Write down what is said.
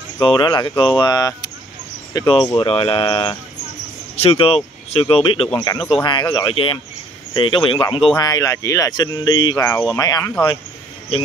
Cô đó là cái cô vừa rồi là sư cô biết được hoàn cảnh của cô hai có gọi cho em. Thì cái nguyện vọng cô hai là chỉ là xin đi vào mái ấm thôi. Nhưng